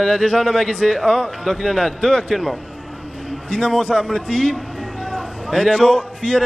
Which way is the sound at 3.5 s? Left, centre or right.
Left.